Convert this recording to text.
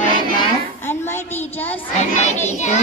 And my teachers.